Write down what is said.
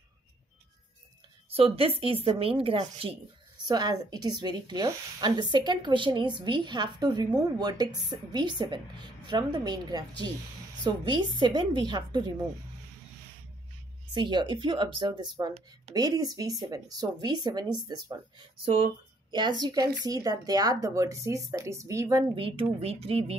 So this is the main graph G. So as it is very clear. And the second question is we have to remove vertex V7 from the main graph G. So V7 we have to remove. See here, if you observe this one, where is V7? So V7 is this one. So as you can see that they are the vertices, that is V1, V2, V3,